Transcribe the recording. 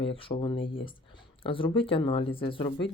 Якщо вони є. Зробити аналізи, зробити.